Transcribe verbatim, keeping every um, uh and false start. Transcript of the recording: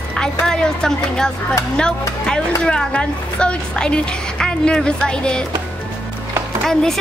I thought it was something else, but nope, I was wrong. I'm so excited and nervous excited. And this